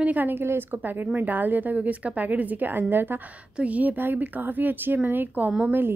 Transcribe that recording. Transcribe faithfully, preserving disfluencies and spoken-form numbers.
दिखाने के लिए इसको पैकेट में डाल दिया था क्योंकि इसका पैकेट इसी के अंदर था। तो ये बैग भी काफ़ी अच्छी है, मैंने एक कॉम्बो में ली।